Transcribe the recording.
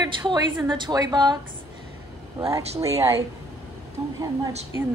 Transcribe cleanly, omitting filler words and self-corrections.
Toys in the toy box. Well, actually, I don't have much in